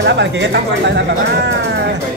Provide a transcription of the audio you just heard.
老板给个thumbs up 来，老板啊。